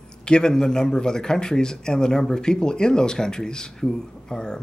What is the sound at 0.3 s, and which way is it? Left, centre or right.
A man's voice, centre.